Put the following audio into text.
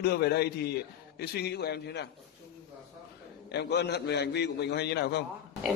Đưa về đây thì cái suy nghĩ của em thế nào? Em có ân hận về hành vi của mình hay như nào không? Em.